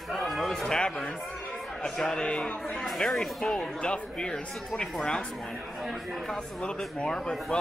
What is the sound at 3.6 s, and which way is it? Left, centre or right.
A man's voice, centre.